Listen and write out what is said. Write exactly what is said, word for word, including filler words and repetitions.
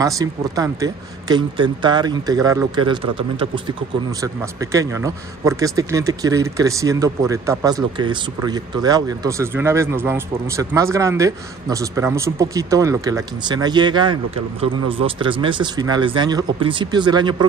Más importante que intentar integrar lo que era el tratamiento acústico con un set más pequeño, ¿no? Porque este cliente quiere ir creciendo por etapas lo que es su proyecto de audio. Entonces, de una vez nos vamos por un set más grande, nos esperamos un poquito en lo que la quincena llega, en lo que a lo mejor unos dos, tres meses, finales de año o principios del año próximo.